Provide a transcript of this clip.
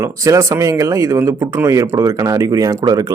சில சமயங்களில் இது வந்து புற்றுநோய் ஏற்படுவதற்கான அறிகுறியாக கூட இருக்கலாம்.